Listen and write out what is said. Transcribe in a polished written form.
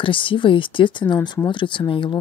Красиво и естественно он смотрится на еловом.